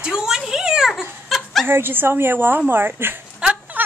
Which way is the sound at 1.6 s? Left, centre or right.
Right.